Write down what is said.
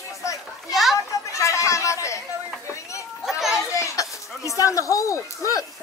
Yep. Try to climb up it. Okay. He's down the hole. Look.